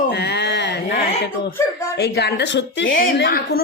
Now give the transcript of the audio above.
হ্যাঁ, না, এটা তো এই গানটা সত্যি শুনলে। কোনো।